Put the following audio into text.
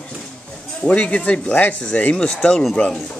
Where do you get these glasses at? He must have stolen from you.